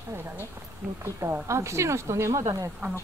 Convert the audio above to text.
誰誰？乗ってた。あ、基地の人ね、まだね。